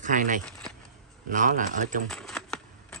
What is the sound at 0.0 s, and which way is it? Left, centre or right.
Speech, right.